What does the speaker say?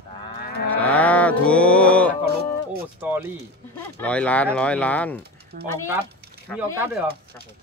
สาธุ และเคารพโอสตอรี่ 100 ล้าน100 ล้าน ออกัสมีออกัสด้วยเหรอ ครับผม